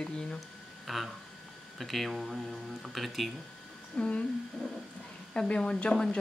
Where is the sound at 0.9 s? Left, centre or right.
Centre.